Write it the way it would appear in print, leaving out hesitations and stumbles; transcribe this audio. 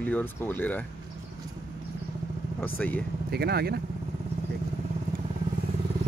और उसको वो ले रहा है और सही है, ठीक है ना, आगे ना। ठीक।